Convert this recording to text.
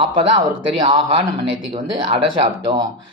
அப்போ தான் அவருக்கு தெரியும், ஆஹா நம்ம நேற்றுக்கு வந்து அடை சாப்பிட்டோம்.